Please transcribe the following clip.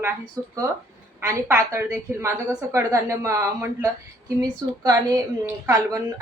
आहे सुकं आणि पातळ देखील. माझं कसं कडधान्य म्हटलं की मी सुकं आणि कालवण.